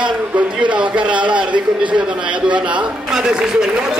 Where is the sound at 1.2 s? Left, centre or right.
Right.